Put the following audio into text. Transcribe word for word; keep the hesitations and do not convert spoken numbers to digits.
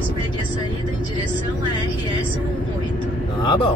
Pegue a saída em direção a R S um oito. Tá bom.